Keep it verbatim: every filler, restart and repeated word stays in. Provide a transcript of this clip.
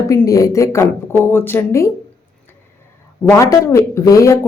పిండి అయితే కలుపుకోవచ్చండి. వాటర్ వేయకుండా.